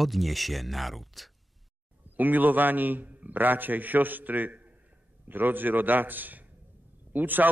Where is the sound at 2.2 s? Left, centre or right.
Right.